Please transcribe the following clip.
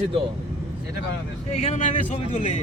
তো। এইখানে নামে ছবি তোলে।